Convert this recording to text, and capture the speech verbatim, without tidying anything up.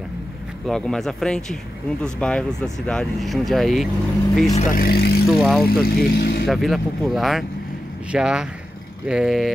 Logo mais à frente, um dos bairros da cidade de Jundiaí, vista do alto aqui da Vila Popular, já é,